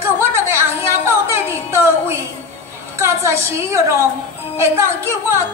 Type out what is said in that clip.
阁我两个阿兄到底伫佗位？佳哉时玉龙会当救我。